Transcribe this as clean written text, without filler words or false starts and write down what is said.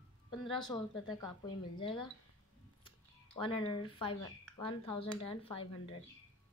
1500 रुपये तक आपको ये मिल जाएगा, 1500।